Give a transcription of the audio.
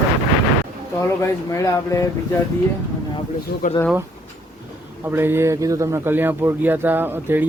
તો hello guys, મળ્યા આપણે બીજા દીએ. અને આપણે શું કરતા હવે, આપણે એ કીધું તમને કલ્યાણપુર ગયા હતા. તેડી.